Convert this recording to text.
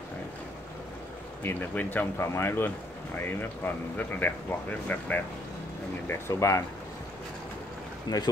Đấy. Nhìn được bên trong thoải mái luôn, máy nó còn rất là đẹp, vỏ rất đẹp đẹp. Em nhìn đẹp số 3 này. Nói chung.